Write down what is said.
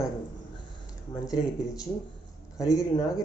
మంత్రిని పిలిచి కలిగిరి.